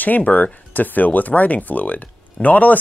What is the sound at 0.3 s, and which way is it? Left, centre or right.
Speech, left.